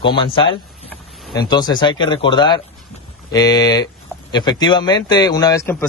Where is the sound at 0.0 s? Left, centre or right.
Centre.